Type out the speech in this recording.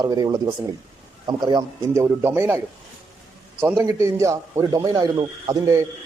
വരെയുള്ള ദിവസങ്ങളിൽ നമുക്കറിയാം, ഇന്ത്യ ഒരു ഡൊമൈനായിരുന്നു. സ്വതന്ത്രം കിട്ടിയ ഇന്ത്യ ഒരു ഡൊമൈനായിരുന്നു. അതിന്റെ